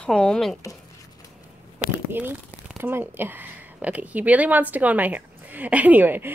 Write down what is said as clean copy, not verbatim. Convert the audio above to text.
Home and okay, really? Come on. Okay, he really wants to go in my hair. Anyway.